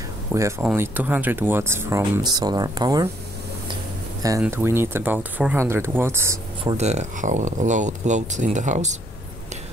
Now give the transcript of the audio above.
We have only 200 watts from solar power, and we need about 400 watts for the load in the house.